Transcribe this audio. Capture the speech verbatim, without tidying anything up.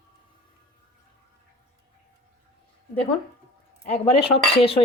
দেখুন একবারে সব শেষ হয়ে।